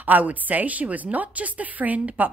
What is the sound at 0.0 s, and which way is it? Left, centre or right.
A woman's voice, right.